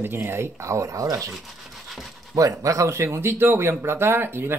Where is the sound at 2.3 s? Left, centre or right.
Right.